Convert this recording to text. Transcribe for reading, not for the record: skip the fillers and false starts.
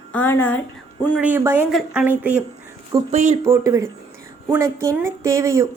ஆனால் உன்னுடைய பயங்கள் அனைத்தையும் குப்பையில் போட்டுவிடு. உனக்கு என்ன தேவையோ.